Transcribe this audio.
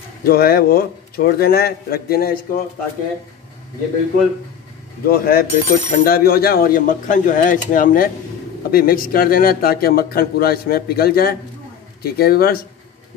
जो है वो छोड़ देना है, रख देना है इसको, ताकि ये बिल्कुल जो है बिल्कुल ठंडा भी हो जाए। और ये मक्खन जो है इसमें हमने अभी मिक्स कर देना है ताकि मक्खन पूरा इसमें पिघल जाए। ठीक है व्यूअर्स।